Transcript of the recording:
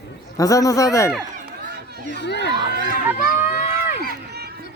Назад, назад, Еля.